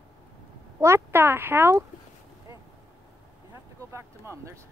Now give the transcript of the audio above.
What the hell? Hey, you have to go back to Mom. There's.